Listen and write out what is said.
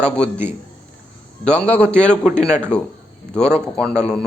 బుద్ధి. దొంగకు తేలు కుట్టినట్లు దూరపు కొండలు.